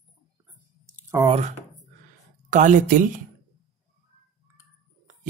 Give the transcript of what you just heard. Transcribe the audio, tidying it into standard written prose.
और काले तिल।